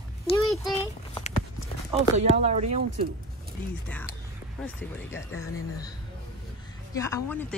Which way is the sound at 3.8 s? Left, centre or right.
Centre.